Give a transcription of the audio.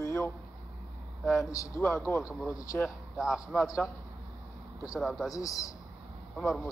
Isuduwaha gobolka Maroodi Jeex ee caafimaadka, Doctor Cabdicasiis Cumar.